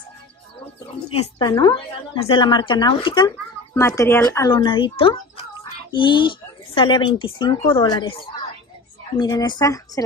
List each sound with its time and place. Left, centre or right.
1.1 s speech: left
9.2 s speech: centre